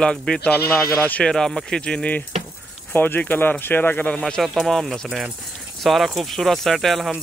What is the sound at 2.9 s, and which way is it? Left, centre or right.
Speech, left.